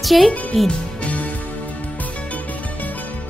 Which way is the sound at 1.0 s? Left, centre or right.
Left.